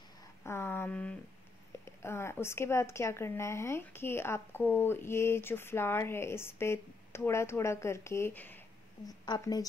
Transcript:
उसके बाद क्या करना है कि आपको ये जो फ्लावर है इस पे थोड़ा थोड़ा करके आपने।